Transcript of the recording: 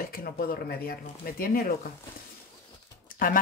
Es que no puedo remediarlo. Me tiene loca. Además,